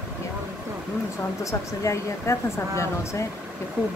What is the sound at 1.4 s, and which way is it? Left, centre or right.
Speech, left.